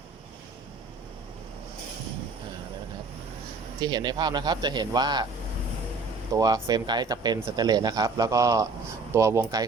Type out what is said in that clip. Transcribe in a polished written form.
นะครับ ที่เห็นในภาพนะครับจะเห็นว่า ตัว frame guide จะเป็นสเตนเลสนะครับ แล้วก็ตัววงไกด์